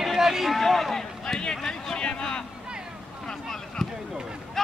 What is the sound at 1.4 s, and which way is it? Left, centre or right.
Run, centre.